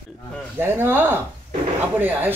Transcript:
జగను అప్పుడు.